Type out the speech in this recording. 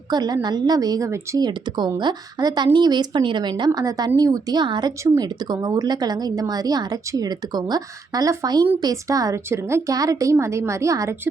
குக்கரில் நல்லா வேக வச்சு எடுத்துக்கோங்க. அந்த தண்ணியை வேஸ்ட் பண்ணிட வேண்டாம். அந்த தண்ணி ஊற்றி அரைச்சும் எடுத்துக்கோங்க. உருளைக்கிழங்கு இந்த மாதிரி அரைச்சி எடுத்துக்கோங்க. நல்லா ஃபைன் பேஸ்ட்டாக அரைச்சிருங்க. கேரட்டையும் அதே மாதிரி அரைச்சி.